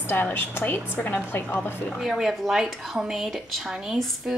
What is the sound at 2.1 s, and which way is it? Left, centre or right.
A woman's voice, centre.